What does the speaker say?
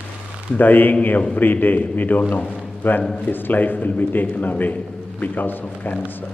Dying every day, we don't know when his life will be taken away because of cancer.